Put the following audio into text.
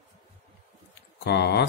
Cos.